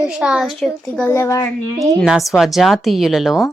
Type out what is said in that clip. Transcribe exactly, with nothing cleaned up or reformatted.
శక్తి గలవాడిని నా స్వజాతీయులలో.